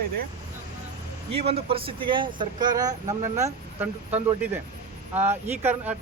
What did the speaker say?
ಇದೆ. ಈ ಒಂದು ಪರಿಸ್ಥಿತಿಗೆ ಸರ್ಕಾರ ನಮ್ಮನ್ನು ತಂದೊಡ್ಡಿದೆ. ಈ ಕಾರಣ.